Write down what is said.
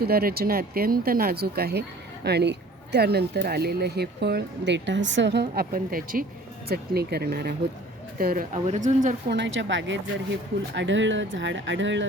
सुद्धा रचना अत्यंत नाजूक आहे आणि त्यानंतर आलेलं हे फळ देठासह आपण त्याची चटणी करणार आहोत. तर आवर्जून जर कोणाच्या बागेत जर हे फूल आढळलं, झाड आढळलं.